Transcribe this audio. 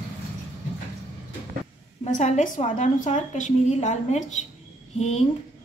मसाले स्वादानुसार कश्मीरी लाल मिर्च, हींग,